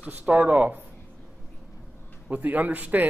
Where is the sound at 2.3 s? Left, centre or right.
Right.